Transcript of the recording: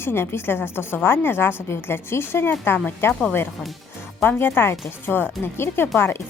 Після застосування засобів для чищення та миття поверхонь. Пам'ятайте, що не тільки пар і